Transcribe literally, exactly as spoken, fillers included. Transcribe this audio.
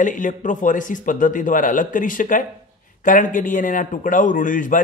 Electrophoresis પદ્ધતિ દ્વારા અલગ કરી શકાય, કારણ કે ડીએનએના ટુકડાઓ ઋણ.